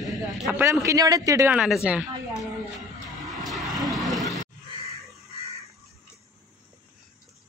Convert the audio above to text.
അപ്പൊ നമുക്കിനി അവിടെ എത്തിയിട്ട് കാണാം സ്നേഹ.